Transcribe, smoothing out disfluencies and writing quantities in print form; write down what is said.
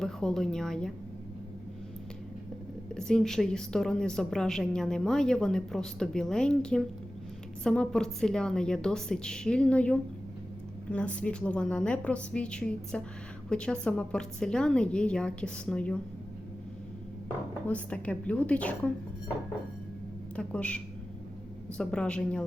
Вихолоняє. З іншої сторони зображення немає, вони просто біленькі. Сама порцеляна є досить щільною, на світло вона не просвічується, хоча сама порцеляна є якісною. Ось таке блюдечко. Також зображення.